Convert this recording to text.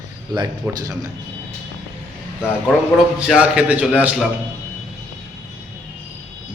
Light পড়ছে সামনে। তা গরম গরম চা খেতে চলে আসলাম।